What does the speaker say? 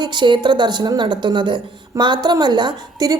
ക്ഷേത്ര ദർശനം നടത്തുന്നത്. മാത്രമല്ല,